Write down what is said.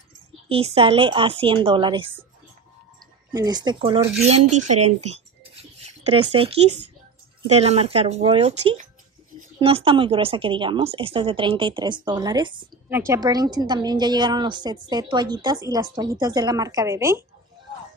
Y sale a $100. En este color bien diferente. 3X de la marca Royalty. No está muy gruesa que digamos. Esta es de $33. Aquí a Burlington también ya llegaron los sets de toallitas y las toallitas de la marca Bebé.